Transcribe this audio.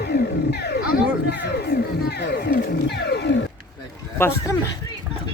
Ama Bastın mı?